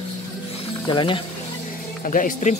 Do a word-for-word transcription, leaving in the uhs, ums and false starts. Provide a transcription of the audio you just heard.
Jalannya agak ekstrim.